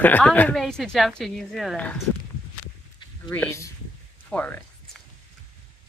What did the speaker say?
I made to jump to New Zealand. Green forest.